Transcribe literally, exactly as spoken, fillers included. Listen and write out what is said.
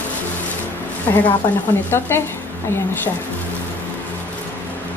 Pahirapan ako nito, te. Ayan na siya.